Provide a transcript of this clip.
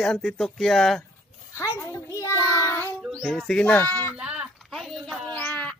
Auntie Tokya. Hi, Tokya. Eh, sige na. Hi, Tokya.